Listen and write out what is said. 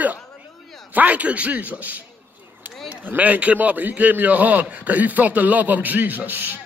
Thank you, Jesus. A man came up and he gave me a hug because he felt the love of Jesus.